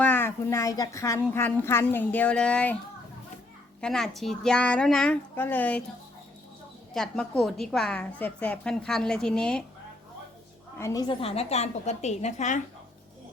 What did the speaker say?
ว่าคุณนายจะคันคันคันอย่างเดียวเลย ขนาดฉีดยาแล้วนะ ก็เลย จัดมะกรูดดีกว่า แสบๆคันๆเลยทีนี้ อันนี้สถานการณ์ปกตินะคะ